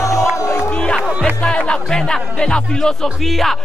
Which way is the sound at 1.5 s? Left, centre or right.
Centre.